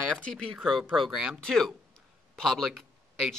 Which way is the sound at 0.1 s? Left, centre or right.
Centre.